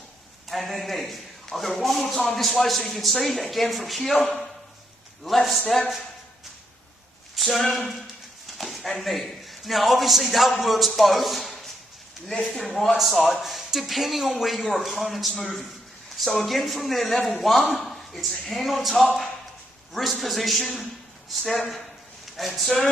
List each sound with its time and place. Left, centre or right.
0.5 s speech: centre
7.3 s a man's voice: centre